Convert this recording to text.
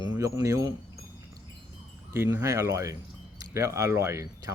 ยกนิ้ว กินให้อร่อย แล้วอร่อยฉ่ำ